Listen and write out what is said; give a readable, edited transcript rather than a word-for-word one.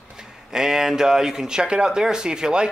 And you can check it out there, see if you like